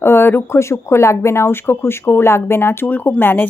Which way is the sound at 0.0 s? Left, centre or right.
Left.